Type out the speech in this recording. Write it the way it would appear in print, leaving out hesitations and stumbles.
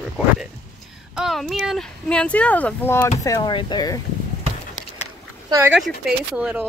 Recorded. Oh man, see, that was a vlog fail right there. Sorry, I got your face a little.